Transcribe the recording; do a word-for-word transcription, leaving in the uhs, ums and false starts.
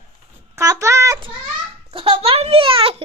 Kapat. Kapanmıyor.